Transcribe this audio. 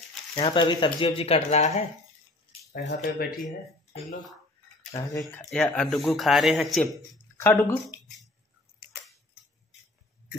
यहाँ पे अभी सब्जी वब्जी कट रहा है और यहाँ पे बैठी है हम लोग। यहाँ पे या डुगू खा रहे हैं चिप, खा डुगू।